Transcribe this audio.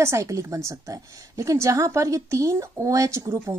Cyclic बन सकता है। लेकिन जहां पर ये 3 OH ग्रुप होंगे।